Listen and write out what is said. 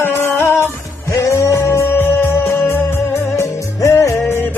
Hey, hey.